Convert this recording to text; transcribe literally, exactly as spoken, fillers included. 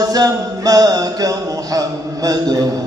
وسماك محمدا.